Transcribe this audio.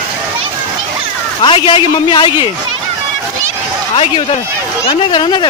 आएगी आएगी मम्मी आएगी आएगी उधर, रहने दे रहने दे।